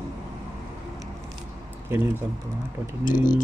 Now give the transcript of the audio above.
เขียนให้สองตัว ตัวที่หนึ่ง